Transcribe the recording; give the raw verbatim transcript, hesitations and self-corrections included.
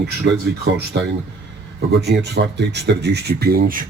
Schleswig-Holstein o godzinie czwartej czterdzieści pięć.